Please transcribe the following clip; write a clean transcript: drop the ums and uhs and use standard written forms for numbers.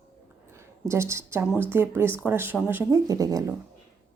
Just চামচ দিয়ে press করার সঙ্গে সঙ্গে কেটে গেল।